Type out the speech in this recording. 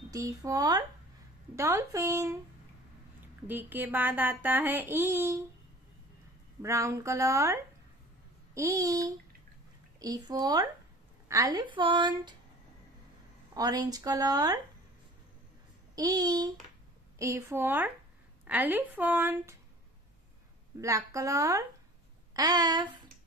D for dolphin. D के बाद आता है E. Brown colour E. E for elephant. Orange colour E. E for elephant. Black colour F.